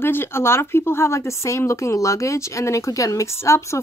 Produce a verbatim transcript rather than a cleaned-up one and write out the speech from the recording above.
A lot of people have like the same looking luggage and then it could get mixed up. So